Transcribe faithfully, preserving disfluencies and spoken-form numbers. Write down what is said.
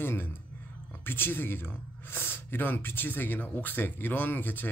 있는 비취색이죠. 이런 비취색이나 옥색 이런 개체.